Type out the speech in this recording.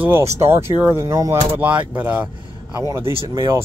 A little starchier than normally I would like, but I want a decent meal.